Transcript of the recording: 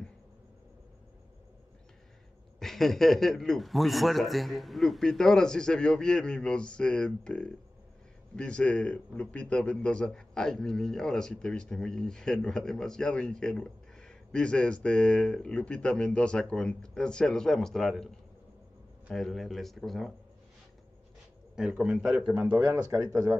Muy fuerte. Lupita, ahora sí se vio bien inocente. Dice Lupita Mendoza, ay, mi niña, ahora sí te viste muy ingenua, demasiado ingenua. Dice Lupita Mendoza con... Se los voy a mostrar el, ¿cómo se llama? El comentario que mandó. Vean las caritas debajo.